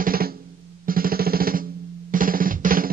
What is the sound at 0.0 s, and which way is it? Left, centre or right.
Drum, right.